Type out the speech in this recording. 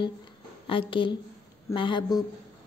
Akhil, Mehboob.